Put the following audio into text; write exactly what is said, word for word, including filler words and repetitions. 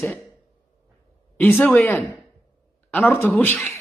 Ciise weeyaan. Anaa horta kuu sheegay.